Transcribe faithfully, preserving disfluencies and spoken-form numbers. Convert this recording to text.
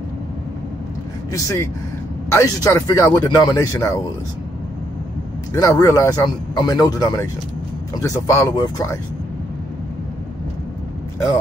You see, I used to try to figure out what denomination I was. Then I realized I'm, I'm in no denomination. I'm just a follower of Christ. Uh,